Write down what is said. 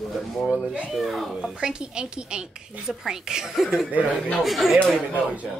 The moral of the story was a pranky anky ank. It was a prank. They don't even know each other.